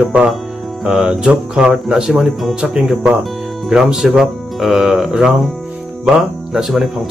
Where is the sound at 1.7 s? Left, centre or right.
Centre.